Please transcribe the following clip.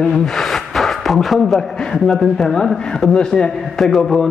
w poglądach na ten temat odnośnie tego.